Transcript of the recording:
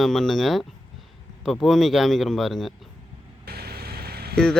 மண்ணுங்க. இப்போ பூமி காமிக்கிறோம் பாருங்கள். இது.